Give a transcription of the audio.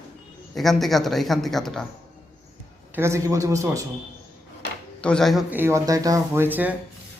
এখান থেকে এতটা, এখান থেকে এতটা, ঠিক আছে? কি বলছি বুঝতে পারছো তো? যাই হোক, এই অধ্যায়টা হয়েছে।